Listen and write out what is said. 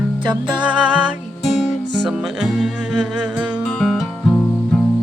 จำได้ เสมอ